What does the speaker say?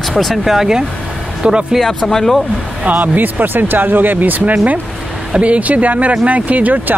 6% पे आ गया। तो रफली आप समझ लो 20% चार्ज हो गया 20 मिनट में। अभी एक चीज़ ध्यान में रखना है कि जो